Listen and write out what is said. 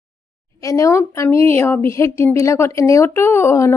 এনেও আমি বিশেষ দিনবিলাকত এনেওতো।